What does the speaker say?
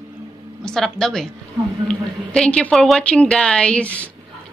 Masarap daw eh. Thank you for watching, guys.